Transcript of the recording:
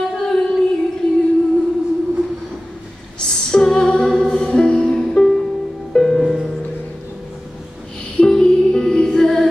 Leave you suffer. Even.